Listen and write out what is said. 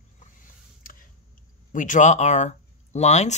We draw our lines.